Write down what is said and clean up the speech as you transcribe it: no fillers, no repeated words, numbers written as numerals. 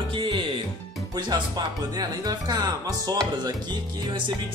Que depois de raspar a panela ainda vai ficar umas sobras aqui que vai ser meio